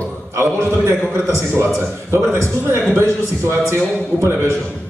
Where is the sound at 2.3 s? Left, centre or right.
Right.